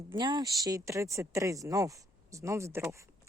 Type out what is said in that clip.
Дня ще й 33 знов. Знов з дров.